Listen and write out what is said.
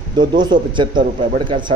275 रुपये बढ़कर।